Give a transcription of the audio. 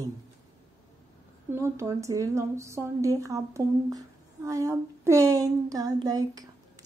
Not until on Sunday happened. I am pained and like.